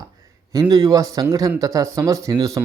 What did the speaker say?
હિન્દુ યુવા સંગઠન તથા સમસ્ત હિન્દુ સમાજ.